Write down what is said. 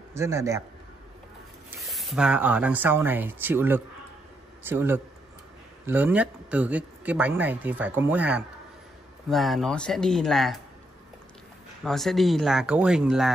Rất là đẹp. Và ở đằng sau này chịu lực lớn nhất từ cái bánh này thì phải có mối hàn. Và nó sẽ đi là cấu hình là.